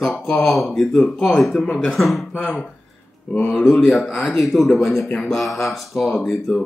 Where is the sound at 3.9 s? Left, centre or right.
Centre.